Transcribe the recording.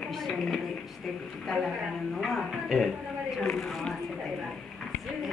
一緒にしていただけるのは、ちゃんと合わせて。